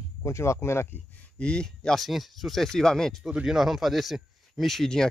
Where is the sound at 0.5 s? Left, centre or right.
Left.